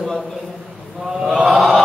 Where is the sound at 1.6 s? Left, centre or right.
Centre.